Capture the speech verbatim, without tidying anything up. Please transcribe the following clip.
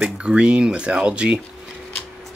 Bit green with algae.